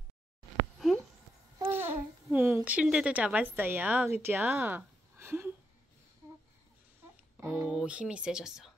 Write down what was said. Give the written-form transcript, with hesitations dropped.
응? 침대도 잡았어요. 그죠? 오, 힘이 세졌어.